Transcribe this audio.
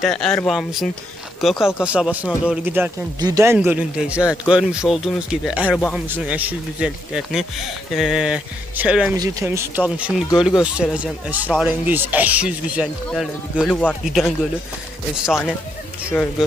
Erbaa'mızın Gökal kasabasına doğru giderken Düden Gölü'ndeyiz. Evet, görmüş olduğunuz gibi Erbaa'mızın eşsiz güzelliklerini, çevremizi temiz tutalım. Şimdi gölü göstereceğim. Esrarengiz eşsiz güzelliklerle bir gölü var. Düden Gölü efsane. Şöyle.